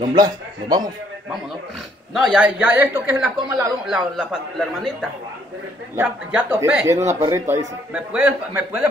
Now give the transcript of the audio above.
Don Blas, nos vamos. Vámonos. No, ya esto que es la coma la hermanita. Ya topé. Tiene una perrita, dice. ¿Me puede